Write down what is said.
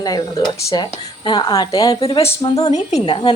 ഉണ്ടായിരുന്നത്. പക്ഷേ ആട്ടയായപ്പോൾ ഒരു വിഷമം തോന്നി. പിന്നെ അങ്ങനെ.